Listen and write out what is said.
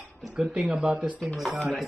The good thing about this thing right now, I can